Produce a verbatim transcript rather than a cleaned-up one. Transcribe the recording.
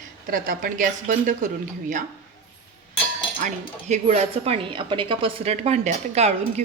तर आता आपण गॅस बंद करून घेऊया आणि हे गुळाचं पाणी आपण एका पसरट भांड्यात गाळून घेऊ.